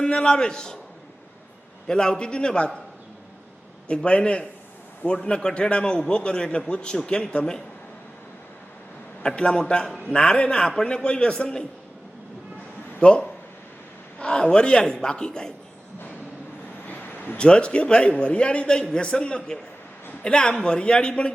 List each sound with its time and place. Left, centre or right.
0.0 s a man's voice: centre
1.9 s a man's voice: centre
3.8 s a man's voice: left
9.2 s a man's voice: centre
13.0 s a man's voice: left
16.8 s a sound: left
17.3 s a man's voice: centre